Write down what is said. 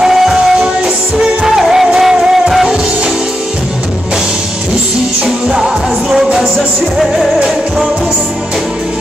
Svijet. Tisuću razloga za svjetlost.